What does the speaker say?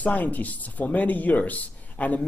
Scientists for many years and.